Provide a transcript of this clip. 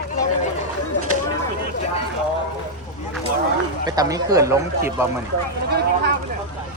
ไปตามนี้เขื่อนลงคลิปบ่มื้อนี้